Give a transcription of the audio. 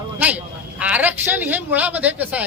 नाही, आरक्षण हे मुळामध्ये कसं आहे?